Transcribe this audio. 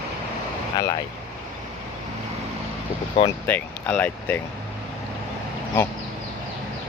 อะไร อุปกรณ์แต่งอะไรแต่ง เอา